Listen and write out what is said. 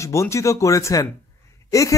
বঞ্চিত করেছেন।